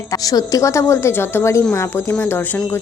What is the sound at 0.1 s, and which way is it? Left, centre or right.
A woman's voice, left.